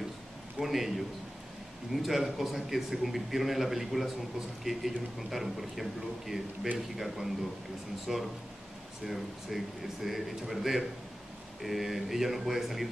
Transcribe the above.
Con ellos. Y muchas de las cosas que se convirtieron en la película son cosas que ellos nos contaron. Por ejemplo, que Bélgica, cuando el ascensor se echa a perder, ella no puede salir.